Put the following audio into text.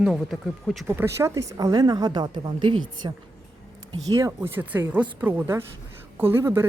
Знову таки хочу попрощатись, але нагадати вам, дивіться, є ось оцей розпродаж, коли ви берете.